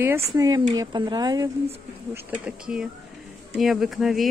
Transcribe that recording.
Интересные, мне понравились, потому что такие необыкновенные.